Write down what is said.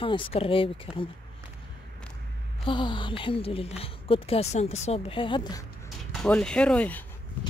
Waxaan iska reebi kara ma. Alxamdulilah, godkaasaan kasoo baxay hadda oo la xiroya.